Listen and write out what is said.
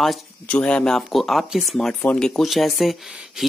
आज जो है मैं आपको आपके स्मार्टफोन के कुछ ऐसे।